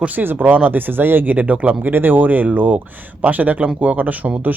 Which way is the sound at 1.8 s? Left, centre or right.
Right.